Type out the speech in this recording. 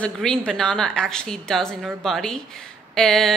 The green banana actually does in our body. And